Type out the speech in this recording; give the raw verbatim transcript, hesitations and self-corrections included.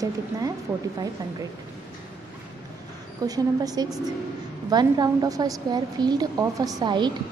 कितना है forty five hundred. Question number six, one round of a square field of a side.